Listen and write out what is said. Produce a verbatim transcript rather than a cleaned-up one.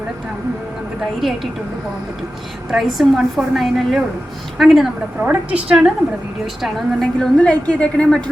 നമുക്ക് ധൈര്യമായിട്ട് ഇട്ടുകൊണ്ട് പോകാൻ പറ്റും. പ്രൈസും വൺ ഫോർ നയനല്ലേ ഉള്ളൂ. അങ്ങനെ നമ്മുടെ പ്രോഡക്റ്റ് ഇഷ്ടമാണ്, നമ്മുടെ വീഡിയോ ഇഷ്ടമാണെന്നുണ്ടെങ്കിൽ ഒന്ന് ലൈക്ക് ചെയ്തേക്കണേ. മറ്റുള്ള.